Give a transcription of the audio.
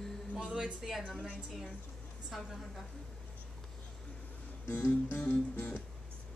All the way to the end, number 19. It's Hunka Hunka.